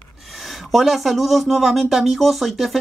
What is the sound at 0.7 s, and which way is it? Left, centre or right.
Speech, centre.